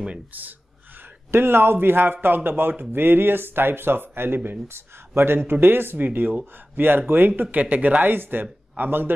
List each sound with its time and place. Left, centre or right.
0.3 s a man's voice: right
1.3 s speech: right
7.5 s a man's voice: right